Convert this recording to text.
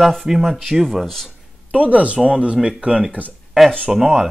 Afirmativas. Todas as ondas mecânicas é sonora?